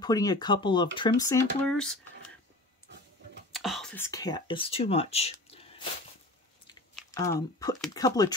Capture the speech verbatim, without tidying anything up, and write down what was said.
Putting a couple of trim samplers. Oh, this cat is too much. Um, put a couple of